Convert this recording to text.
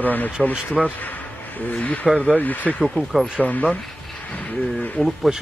Çalıştılar. Yukarıda Yüksekokul Kavşağı'ndan Olukbaşı